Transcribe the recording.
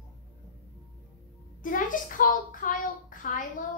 Did I just call Kyle Kylo?